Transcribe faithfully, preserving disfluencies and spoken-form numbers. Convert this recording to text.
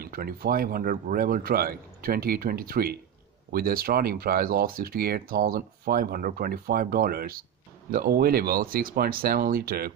twenty-five hundred Rebel Truck twenty twenty-three with a starting price of sixty-eight thousand five hundred twenty-five dollars. The available six point seven liter.